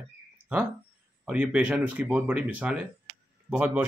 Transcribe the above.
हाँ, और ये पेशेंट उसकी बहुत बड़ी मिसाल है। बहुत बहुत।